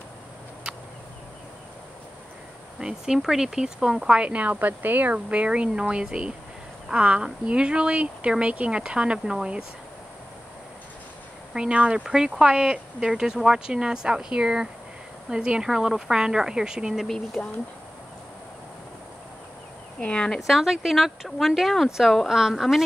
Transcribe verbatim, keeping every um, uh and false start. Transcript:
They seem pretty peaceful and quiet now, but they are very noisy. Um, usually they're making a ton of noise. Right now they're pretty quiet. They're just watching us out here. Lizzie and her little friend are out here shooting the B B gun. And it sounds like they knocked one down. So, um, I'm gonna